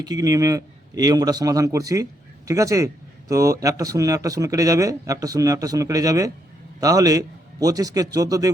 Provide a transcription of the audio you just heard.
কী নিয়মে এই অঙ্কটা সমাধান করছি, ঠিক আছে? তো একটা শূন্য একটা শূন্য কেটে যাবে, একটা শূন্য একটা শূন্য কেটে যাবে। তাহলে 25কে 14 দিয়ে।